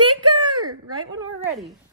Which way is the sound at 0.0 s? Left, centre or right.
Centre.